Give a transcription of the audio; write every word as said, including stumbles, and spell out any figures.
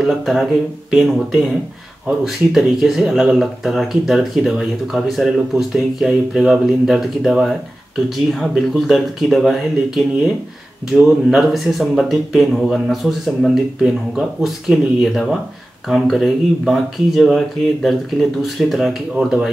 अलग तरह के पेन होते हैं और उसी तरीके से अलग अलग तरह की दर्द की दवाई है। तो काफ़ी सारे लोग पूछते हैं क्या ये प्रेगाबलिन दर्द की दवा है? तो जी हाँ, बिल्कुल दर्द की दवा है, लेकिन ये जो नर्व से संबंधित पेन होगा, नसों से संबंधित पेन होगा, उसके लिए ये दवा काम करेगी। बाकी जगह के दर्द के लिए दूसरे तरह की और दवाई।